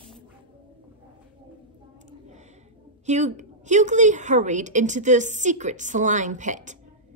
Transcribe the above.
Hugli hurried into the secret slime pit.